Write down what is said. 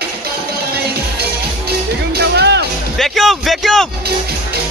Vacuum, vacuum.